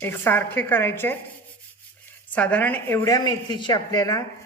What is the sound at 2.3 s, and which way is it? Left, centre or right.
Speech, centre.